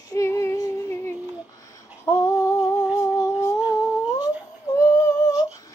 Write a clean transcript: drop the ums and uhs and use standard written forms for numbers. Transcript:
Oh.